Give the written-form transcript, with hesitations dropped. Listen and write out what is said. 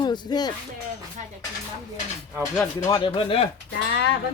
สุเทพ น้ำแดงถ้าจะกินน้ำเย็น เอาเพื่อนขึ้นฮอดเดี๋ยวเพื่อนเด้อ จ้า